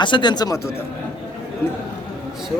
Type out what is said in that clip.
असं त्यांचं मत होतं.